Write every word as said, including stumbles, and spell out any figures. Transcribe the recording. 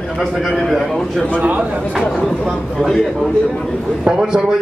आदर्श नगर के विधायक पवन शर्मा जी। पवन शर्मा।